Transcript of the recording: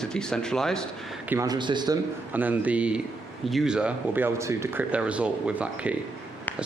A decentralized key management system, and then the user will be able to decrypt their result with that key.